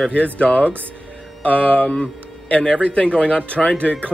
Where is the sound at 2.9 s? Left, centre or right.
Left.